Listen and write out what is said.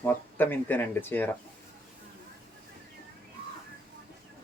మొత్తం ఇంతేనండి చీర.